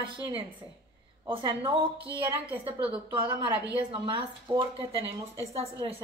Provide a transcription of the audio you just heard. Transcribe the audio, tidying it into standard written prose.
Imagínense. O sea, no quieran que este producto haga maravillas nomás porque tenemos estas